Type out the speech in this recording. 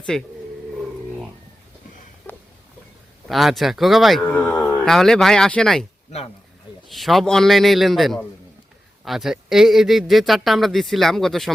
আছে। আচ্ছা খোকা ভাই, তাহলে ভাই আসে নাই? না না ভাই, সব অনলাইনে লেনদেন। আচ্ছা, এই যে চারটা আমরা দিছিলাম গত।